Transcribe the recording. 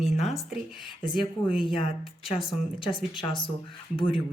Мій настрій, з якою я час від часу борюся.